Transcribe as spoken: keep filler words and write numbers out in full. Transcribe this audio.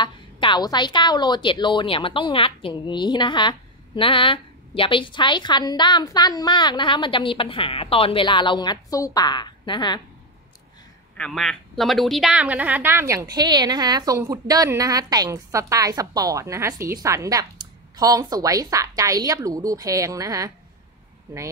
เก๋าไซส์เก้าโลเจ็ดโลเนี่ยมันต้องงัดอย่างนี้นะคะนะคะอย่าไปใช้คันด้ามสั้นมากนะคะ มันจะมีปัญหาตอนเวลาเรางัดสู้ป่านะคะ อ่ะมาเรามาดูที่ด้ามกันนะคะ ด้ามอย่างเท่นะคะ ทรงพุดเดิ้ลนะคะ แต่งสไตล์สปอร์ตนะคะ สีสันแบบทองสวยสะใจเรียบหรูดูแพงนะคะ